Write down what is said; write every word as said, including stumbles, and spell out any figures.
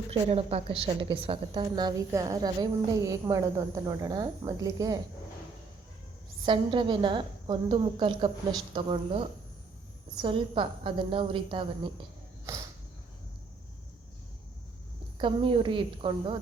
ಪ್ರೇರಣಾ ಪಾಕಶಾಲೆಗೆ ಸ್ವಾಗತ. ನಾವೀಗ ರವೆ ಉಂಡೆ ಹೇಗೆ ಮಾಡೋದು ಅಂತ ನೋಡೋಣ. ಮೊದಲಿಗೆ ಸಣ್ಣ ರವೆನ ಒಂದು ಮುಕ್ಕಾಲು ಕಪ್ನಷ್ಟು ತೊಗೊಂಡು ಸ್ವಲ್ಪ ಅದನ್ನು ಹುರಿತಾ ಬನ್ನಿ. ಕಮ್ಮಿ ಉರಿ ಇಟ್ಕೊಂಡು.